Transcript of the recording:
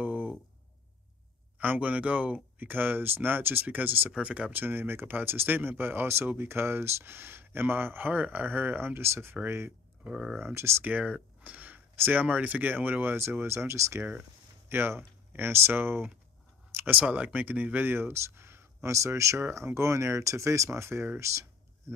I'm going to go because not just because it's a perfect opportunity to make a positive statement, but also because in my heart I heard I'm just afraid or I'm just scared. See, I'm already forgetting what it was. It was I'm just scared. Yeah. And so that's why I like making these videos. Long story short, I'm going there to face my fears.